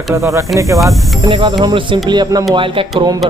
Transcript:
रख लेता हूँ। रखने के बाद हम लोग सिंपली अपना मोबाइल का क्रोम।